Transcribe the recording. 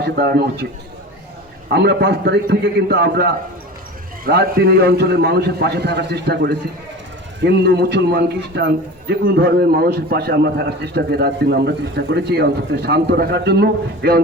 দাঁড়ানো উচিত। আমরা 5 তারিখ থেকে কিন্তু আমরা রাত দিন এই অঞ্চলের মানুষের পাশে থাকার চেষ্টা করেছি। হিন্দু, মুসলমান, খ্রিস্টান, যে কোনো ধর্মের মানুষের পাশে আমরা থাকার চেষ্টা করে রাত দিন আমরা চেষ্টা করেছি এই অঞ্চলকে শান্ত রাখার জন্য। এই।